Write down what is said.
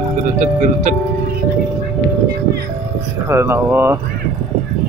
Gercep gercep. Subhanallah.